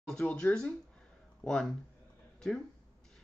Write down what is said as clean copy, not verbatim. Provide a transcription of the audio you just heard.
Dual jersey. 1, 2.